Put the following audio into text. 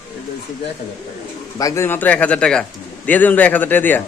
এটা হচ্ছে 1000 টাকা। বাগদাদি মাত্র 1000 টাকা দিয়ে দিবেন ভাই, 1000 টাকা দিয়া।